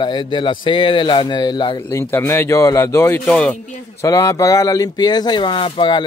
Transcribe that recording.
De la sede, la internet, yo las doy y todo. Solo van a pagar la limpieza y van a pagar.